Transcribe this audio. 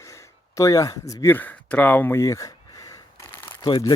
То я збір трав моїх. То для